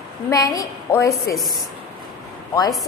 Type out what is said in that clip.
Many oases.